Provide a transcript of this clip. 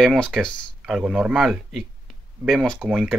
Vemos que es algo normal y vemos como